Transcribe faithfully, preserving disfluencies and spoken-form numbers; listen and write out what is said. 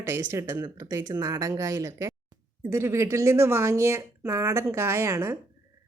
Taste കിട്ടുന്നത്, പ്രത്യേകിച്ച് നാടൻ കായിലൊക്കെ. ഇതൊരു വീട്ടിൽ നിന്ന് വാങ്ങിയ നാടൻ കായാണ്.